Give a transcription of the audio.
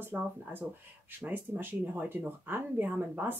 Laufen. Also schmeißt die Maschine heute noch an. Wir haben ein Wasser.